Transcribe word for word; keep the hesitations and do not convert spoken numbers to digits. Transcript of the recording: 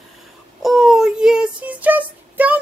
Oh, yes, he's just down.